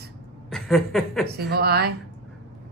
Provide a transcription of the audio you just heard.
Single eye.